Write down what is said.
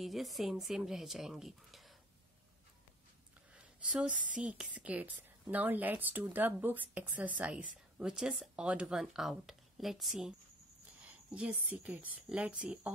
चीजें same same रह जाएंगी। So see kids, now let's do the books exercise, which is odd one out. Let's see. Yes, see kids, let's see.